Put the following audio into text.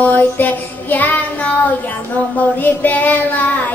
Яно, Яно, мори бела.